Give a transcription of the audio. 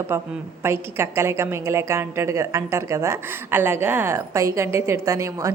పాపం పైకి కక్కలేక మింగలేక అంటారు కదా, అలాగా పైకంటే తిడతానేమో.